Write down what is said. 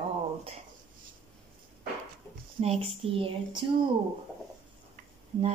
Old. Next year, 2.